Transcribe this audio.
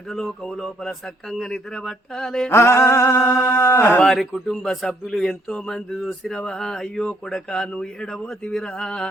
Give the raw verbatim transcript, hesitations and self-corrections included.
లోకం లోపల సక్కంగా నిద్ర పట్టాలి. వారి కుటుంబ సభ్యులు ఎంతో మంది చూసినవా, అయ్యో కొడకా నువ్వు ఏడబోతివిరా.